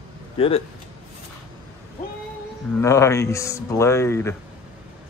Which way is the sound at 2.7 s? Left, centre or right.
Centre.